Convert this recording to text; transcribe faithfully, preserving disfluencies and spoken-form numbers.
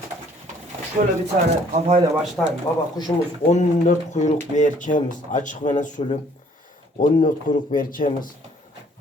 Şöyle bir tane kafayla başlayayım. Baba kuşumuz on dört kuyruk bir erkeğimiz. Açık ve net söylüyorum. on dört kuyruk bir erkeğimiz.